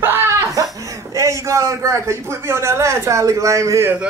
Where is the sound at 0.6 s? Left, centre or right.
Right.